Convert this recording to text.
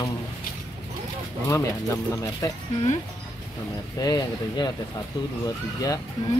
6 ya, 6 RT. 6 RT yang kita RT 1, 2, 3,